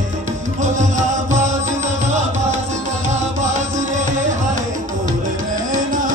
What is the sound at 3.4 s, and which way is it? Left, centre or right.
Music, right.